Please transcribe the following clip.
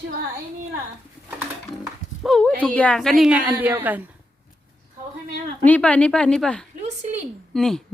ชื่อว่าไอ้นี่ล่ะ โอ้ยทุกอย่างก็นี่ไงอันเดียวกัน เขาให้แม่มา นี่ป่ะนี่ป่ะนี่ป่ะ ลูซิลิน นี่